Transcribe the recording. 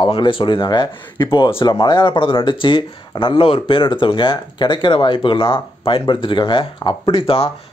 அவங்களே சொல்லியிருந்தாங்க. இப்போது சில மலையாள படத்தை நடித்து நல்ல ஒரு பேர் எடுத்தவங்க கிடைக்கிற வாய்ப்புகள்லாம் பயன்படுத்தியிருக்காங்க. அப்படி தான்.